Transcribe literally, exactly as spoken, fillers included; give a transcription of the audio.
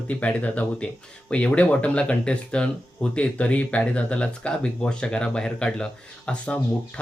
पॅडीदादा होते. पण एवढे बॉटमला कंटेस्टंट होते तरी पॅडीदादालाच का बिग बॉसच्या घराबाहेर काढलं, असा मोठा.